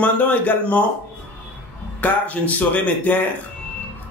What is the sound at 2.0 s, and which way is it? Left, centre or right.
Speech, left.